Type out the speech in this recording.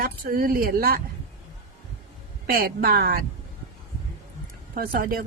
รับซื้อเหรียญละ 8 บาท พศเดียว